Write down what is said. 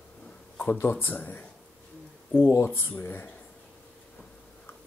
Kod oca je. U ocu je.